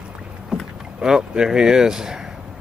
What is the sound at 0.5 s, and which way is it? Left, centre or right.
Rowboat, centre.